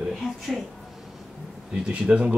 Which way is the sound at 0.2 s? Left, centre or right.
Centre.